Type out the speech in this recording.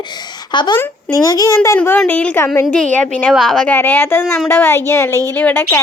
അപ്പം നിങ്ങൾക്ക് ഇങ്ങനത്തെ അനുഭവം ഉണ്ടെങ്കിൽ കമൻറ്റ് ചെയ്യുക. പിന്നെ വാവ കരയാത്തത് നമ്മുടെ ഭാഗ്യം, അല്ലെങ്കിൽ ഇവിടെ.